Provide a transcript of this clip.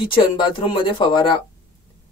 Kitchen, बाथरूममध्ये फवारा.